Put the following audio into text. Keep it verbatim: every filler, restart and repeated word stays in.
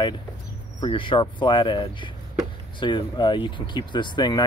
For your sharp flat edge, so uh, you can keep this thing nice.